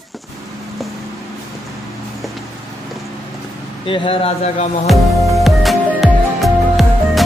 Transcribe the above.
ये है राजा का महल।